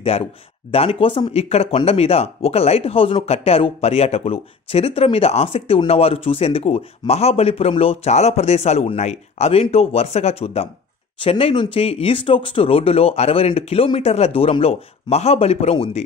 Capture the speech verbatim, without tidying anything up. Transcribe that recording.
దారు. దానికోసం ఇక్కడ కొండ మీద ఒక లైట్ హౌజ్ను కట్టారు పర్యాటకులు. చరిత్ర మీద ఆసక్తి ఉన్నవారు చూసేందుకు మహాబలిపురంలో చాలా ప్రదేశాలు ఉన్నాయి. అవేంటో వరుసగా చూద్దాం. చెన్నై నుంచి ఈస్ట్ కోస్ట్ రోడ్డులో అరవై రెండు కిలోమీటర్ల దూరంలో మహాబలిపురం ఉంది.